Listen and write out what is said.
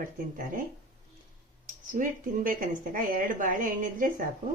ತಿಂತಾರೆ. ಸ್ವೀಟ್ ತಿನ್ಬೇಕನ್ನಿಸ್ದಾಗ ಎರಡು ಬಾಳೆಹಣ್ಣಿದ್ರೆ ಸಾಕು.